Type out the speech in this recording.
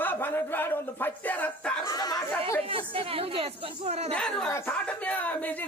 పనటి వాడు వాళ్ళు పచ్చారు మాట్లాడి. నువ్వు చేసుకొని పోరా. నేను ఆ తాట మీద.